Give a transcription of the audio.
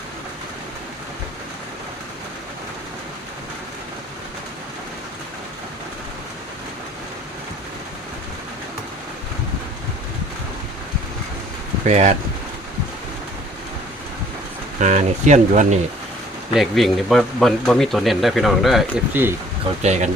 8 5นี่เสี้ยนยวนนี่ เลขวิ่งนี่บ่มีตัวเน้นได้อพี่น้องเด้อ FC เข้าใจกัน